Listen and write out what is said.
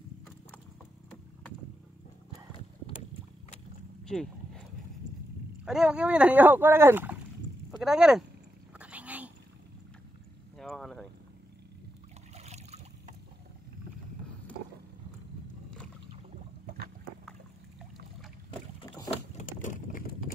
Si. Adi, okay, okay, tadi, oh, kuha kan. Pagkailangan rin. Huwag ka maingay. Yung ano sa'yo.